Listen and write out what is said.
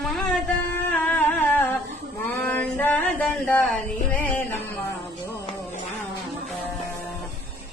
మాత, మాండదండ నీవేనమ్మ గోమాత.